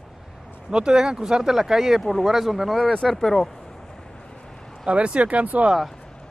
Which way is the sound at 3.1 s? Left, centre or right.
Centre.